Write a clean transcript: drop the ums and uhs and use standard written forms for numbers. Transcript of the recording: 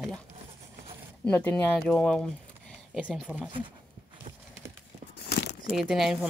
Ya. No tenía yo esa información. Sí, tenía información.